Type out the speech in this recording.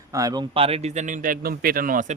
এবং পাড়ের ডিজাইন কিন্তু একদম পেটানো আছে।